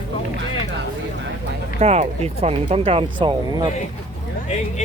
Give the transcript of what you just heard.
9อีกฝั่งต้องการ2ครับ